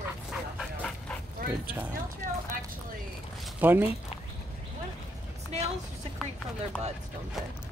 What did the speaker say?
Good job. Snail trail actually. Pardon me? What? Snails secrete from their butts, don't they?